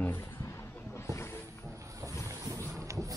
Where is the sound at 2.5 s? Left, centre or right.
Right.